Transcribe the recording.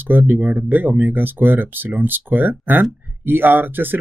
Square divided by omega square epsilon square. And ഈ RHS.